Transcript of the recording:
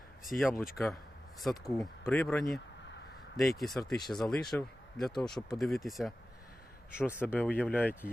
Всі яблучка в садку прибрані. Деякі сорти ще залишив для того, щоб подивитися, що з себе уявляють.